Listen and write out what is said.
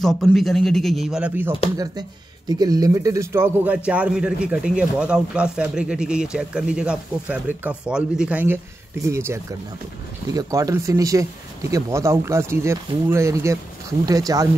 Open भी करेंगे, ठीक है, यही वाला पीस ओपन करते हैं, ठीक है। लिमिटेड स्टॉक होगा, 4 मीटर की कटिंग है, बहुत out class fabric है, ठीक है। ये चेक कर लीजिएगा, आपको फैब्रिक का फॉल भी दिखाएंगे, ठीक है, ये चेक करना है आपको, ठीक है। कॉटन फिनिश है, ठीक है, बहुत आउट क्लास चीज़ है, पूरा यानी कि सूट है, 4 मीटर।